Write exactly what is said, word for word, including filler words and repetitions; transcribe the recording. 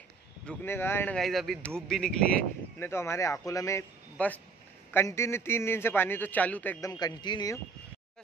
रुकने का। And guys अभी धूप भी निकली है, नहीं तो हमारे अकोला में बस कंटिन्यू तीन दिन से पानी तो चालू था एकदम कंटिन्यू।